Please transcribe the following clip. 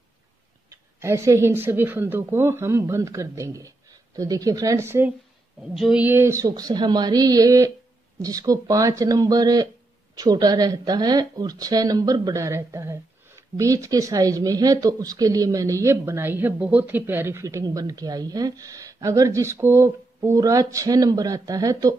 ऐसे ही इन सभी फंदों को हम बंद कर देंगे। तो देखिए फ्रेंड्स, जो ये सॉक्स है हमारी, ये जिसको 5 नंबर छोटा रहता है और 6 नंबर बड़ा रहता है, बीच के साइज में है, तो उसके लिए मैंने ये बनाई है। बहुत ही प्यारी फिटिंग बन के आई है। अगर जिसको पूरा 6 नंबर आता है तो